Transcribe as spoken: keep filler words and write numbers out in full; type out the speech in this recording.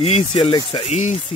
Easy, Alexa, easy.